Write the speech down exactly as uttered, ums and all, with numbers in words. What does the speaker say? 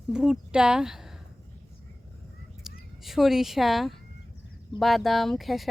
ভুট্টা, সরিষা, বাদাম, খেসা।